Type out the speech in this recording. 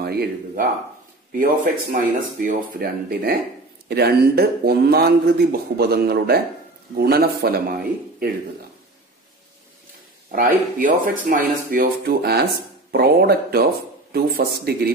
എഴുതുക. P of x minus P of രണ്ടിനെ രണ്ട് ഒന്നാംകൃതി ബഹുപദങ്ങളുടെ ഗുണനഫലമായി എഴുതുക. Write p of x minus p of 2 as product of two first degree.